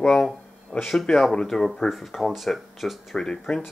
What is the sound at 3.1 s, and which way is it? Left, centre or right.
Speech, centre.